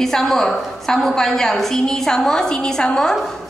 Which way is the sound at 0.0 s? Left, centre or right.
Centre.